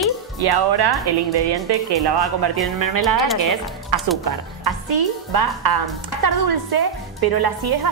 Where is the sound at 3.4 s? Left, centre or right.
Right.